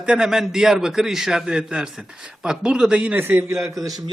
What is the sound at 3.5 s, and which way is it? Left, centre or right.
Speech, right.